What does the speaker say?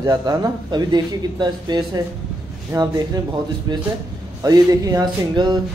जाता है ना। अभी देखिए कितना स्पेस है, यहाँ आप देख रहे हैं बहुत स्पेस है। और ये देखिए यहाँ सिंगल।